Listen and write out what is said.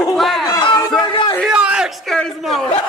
Oh my God, he on X Games mode.